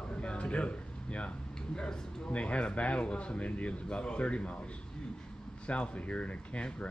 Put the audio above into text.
And, Together. Yeah. And they had a battle with some Indians about 30 miles south of here in a campground.